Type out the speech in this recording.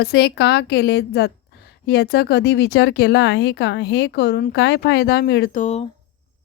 असे का केले जात याचा कधी विचार केला आहे का? हे करून काय फायदा मिळतो?